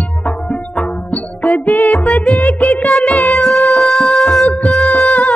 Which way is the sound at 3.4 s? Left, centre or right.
Centre.